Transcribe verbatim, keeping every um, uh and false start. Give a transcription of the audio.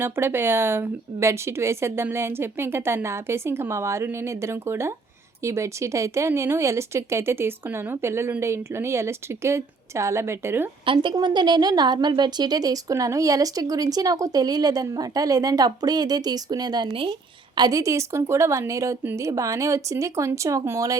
అప్పుడే బెడ్షీట్ వేసేద్దాంలే అని చెప్పి ఇంకా తన్ని ఆపేసి ఇంకా మా వారు నేను ఇద్దరం కూడా ఈ బెడ్షీట్ అయితే నేను ఎలాస్టిక్ అయితే తీసుకున్నాను. పిల్లలు ఉండే ఇంట్లోనే ఎలాస్టిక్ చాలా బెటరు. అంతకుముందు నేను నార్మల్ బెడ్షీటే తీసుకున్నాను. ఎలాస్టిక్ గురించి నాకు తెలియలేదనమాట. లేదంటే అప్పుడే ఇదే తీసుకునేదాన్ని. అది తీసుకుని కూడా వన్ ఇయర్ అవుతుంది. బాగానే వచ్చింది. కొంచెం ఒక మూల.